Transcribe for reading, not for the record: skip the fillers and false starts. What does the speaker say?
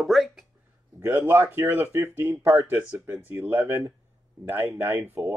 Break. Good luck. Here are the 15 participants. 11, 9, 9, 4.